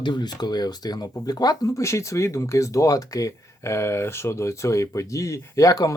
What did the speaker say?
Дивлюсь, коли я встигну опублікувати. Ну, пишіть свої думки, здогадки щодо цієї події. Як вам